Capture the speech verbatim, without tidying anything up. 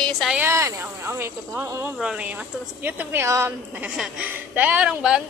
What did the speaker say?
Saya nih Om, Om ikut ngobrol nih, masuk YouTube nih Om. Saya orang Banten.